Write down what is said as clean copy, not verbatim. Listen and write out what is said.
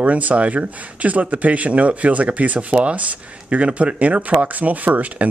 Incisor. Just let the patient know it feels like a piece of floss. You're going to put it interproximal first and